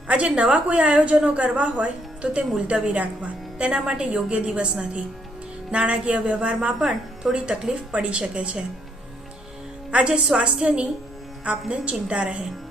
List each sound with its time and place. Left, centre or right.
0.3 s speech: centre
0.5 s a woman's voice: right
1.5 s a woman's voice: centre
6.7 s speech: centre
7.7 s a woman's voice: right
10.1 s a woman's voice: right